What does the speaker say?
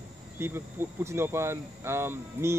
People putting up on